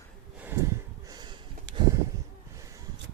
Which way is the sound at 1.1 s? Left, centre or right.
Centre.